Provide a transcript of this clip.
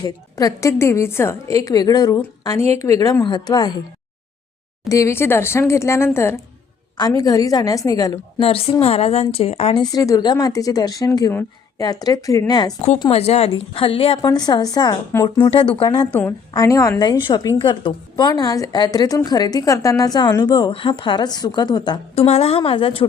प्रत्येक देवीचं एक वेगळं रूप आणि एक वेगळं महत्त्व आहे. देवीचे दर्शन घेतल्यानंतर आम्ही घरी जाण्यास निघालो. नरसिंह महाराजांचे आणि श्री दुर्गा मातेचे दर्शन घेऊन यात्रेत फिरण्यास खूप मजा आली. हल्ली आपण सहसा मोठमोठ्या दुकानातून आणि ऑनलाईन शॉपिंग करतो, पण आज यात्रेतून खरेदी करतानाचा अनुभव हा फारच सुखद होता. तुम्हाला हा माझा छोटा